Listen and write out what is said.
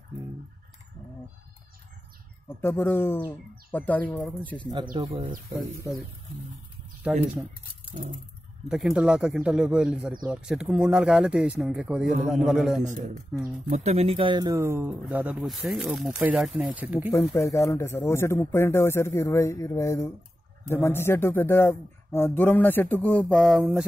October 10 తారీఖు వరకు చేసినాం. అక్టోబర్ 10 స్టార్ట్ చేసినాం. ఇంత క్వింటల్ దాకా క్వింటల్ లోపు వెళ్ళింది సార్. ఇప్పుడు వరకు చెట్టుకు 3-4 కాయలు తీసినాం, ఇంకెక్కువ తీయలేదు, అన్ని వలగలేదు అన్నట్టు. మొత్తం ఎన్ని కాయలు దాదాపుగా వచ్చాయి? 30 దాటినాయి చెట్టుకి. 30-35 కాయలు ఉంటాయి సార్. ఓ చెట్టు 30 ఉంటే ఓ చెట్టుకు 20, 25. మంచి చెట్టు పెద్దగా దూరం ఉన్న చెట్టుకు ఉన్న.